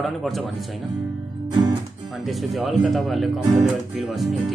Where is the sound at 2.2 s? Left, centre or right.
Centre.